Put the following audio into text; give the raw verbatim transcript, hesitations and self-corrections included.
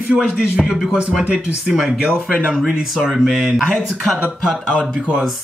If you watch this video because you wanted to see my girlfriend, I'm really sorry, man. I had to cut that part out because